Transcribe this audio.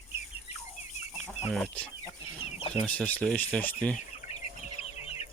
Evet. Prensesle eşleşti.